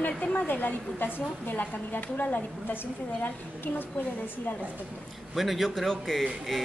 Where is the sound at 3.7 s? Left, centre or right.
Left.